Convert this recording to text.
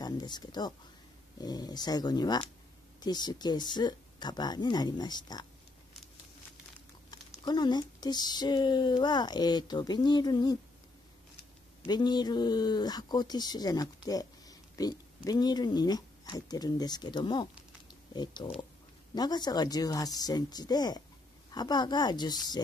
たんですけど、最後にはティッシュケースカバーになりました。このね、ティッシュは、ビニール箱ティッシュじゃなくて、ビニールにね、入ってるんですけども、長さが18センチで、幅が10セ